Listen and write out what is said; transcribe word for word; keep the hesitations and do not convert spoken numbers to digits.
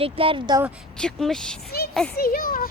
Böcekler da çıkmış. Siyah.